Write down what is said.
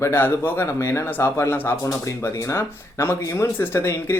But அது போக நம்ம என்னென்ன சாப்பாடுலாம் சாப்பிடணும் அப்படின்னு பார்த்தீங்கன்னா, நமக்கு இம்யூன் சிஸ்டத்தை இன்க்ரீஸ்.